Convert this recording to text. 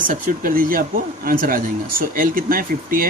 Substitute कर दीजिए, आपको आंसर आ जाएगा। सो L कितना है, 50 है।